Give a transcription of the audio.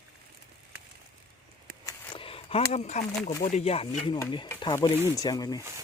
หาค่ำๆผมก็บ่ได้ย่านนี่พี่น้องเด้ถ้าบ่ได้ยินเสียงแบบนี้